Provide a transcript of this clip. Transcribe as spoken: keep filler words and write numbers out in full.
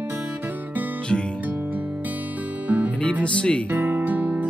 G, and even C.